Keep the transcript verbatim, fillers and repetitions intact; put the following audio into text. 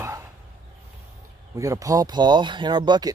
We got a pawpaw in our bucket.